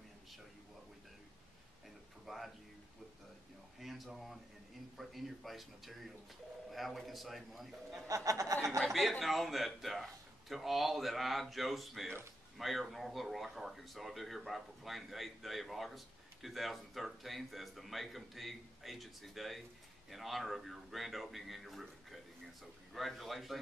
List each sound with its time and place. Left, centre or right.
2.2 s music: centre
3.8 s speech: centre
8.1 s speech: right
8.8 s speech: centre